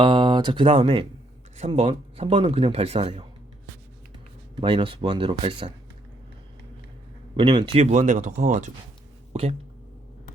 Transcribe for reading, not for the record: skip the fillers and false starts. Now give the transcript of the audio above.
자, 그 다음에 3번. 3번은 그냥 발산해요. 마이너스 무한대로 발산. 왜냐면 뒤에 무한대가 더 커가지고. 오케이?